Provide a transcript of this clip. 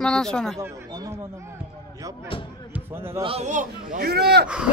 Sonra. Anam anam anam anam. Yapma. Bravo. Yürü.